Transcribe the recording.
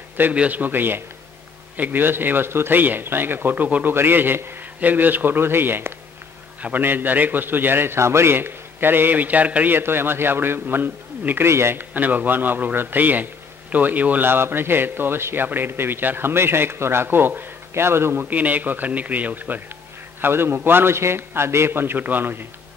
તો એક દિવસ મુકાઈ જાય, એક દિવસ એ વસ્તુ થઈ જાય. સ્વામી કે ખોટું ખોટું કરીએ છીએ, એક દિવસ ખોટું થઈ જાય. આપણને દરેક વસ્તુ જ્યારે સાંભળીએ ત્યારે એ વિચાર કરીએ તો એમાંથી આપણું મન નીકળી જાય અને ભગવાનનું આપણું વ્રત થઈ જાય. તો એવો લાભ આપણે છે. તો અવશ્ય આપણે એ રીતે વિચાર હંમેશા એક તો રાખવો કે આ બધું મૂકીને એક વખત નીકળી જવું પડે. આ બધું મૂકવાનું છે, આ દેહ પણ છૂટવાનું છે.